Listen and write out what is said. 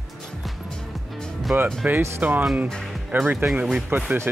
But based on everything that we've put this